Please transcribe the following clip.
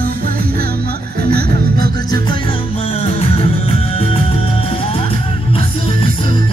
Baina ma, nang baogarja baina ma.